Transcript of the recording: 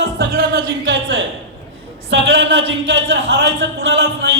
सगळ्यांना जिंकायचंय, सगळ्यांना जिंकायचंय, हरायचं कुणालाच नाही.